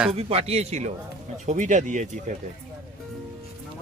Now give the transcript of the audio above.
ছবি পাঠিয়েছিল, ছবিটা দিয়েছি সেতে।